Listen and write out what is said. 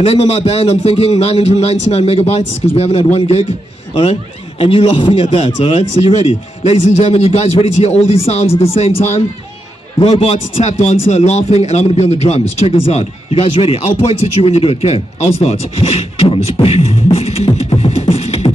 The name of my band, I'm thinking 999 megabytes, because we haven't had one gig, all right? And you laughing at that, all right? So you ready? Ladies and gentlemen, you guys ready to hear all these sounds at the same time? Robot, tap dancer, laughing, and I'm going to be on the drums. Check this out. You guys ready? I'll point at you when you do it, okay? I'll start. Drums.